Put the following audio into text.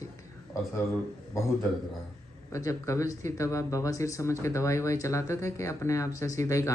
और सर बहुत दर्द रहा। और जब कब्ज थी तब आप बवासीर समझ के दवाई ववाई चलाते थे कि अपने आप से सीधा ही?